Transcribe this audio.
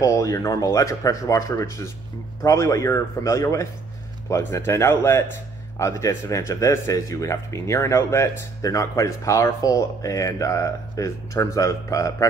Your normal electric pressure washer, which is probably what you're familiar with, plugs into an outlet. The disadvantage of this is you would have to be near an outlet. They're not quite as powerful, and in terms of pressure.